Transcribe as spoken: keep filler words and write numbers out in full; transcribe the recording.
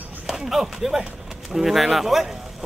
เอ้าดึงไป ไม่เป็นไรหรอก